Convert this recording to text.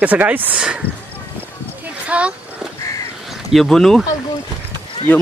के छ गाइस? ठिक छ। यो बुनु, यो।